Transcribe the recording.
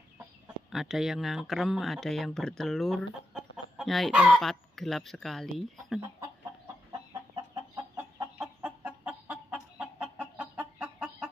Ada yang ngangkrem, ada yang bertelur. Nyari tempat gelap sekali.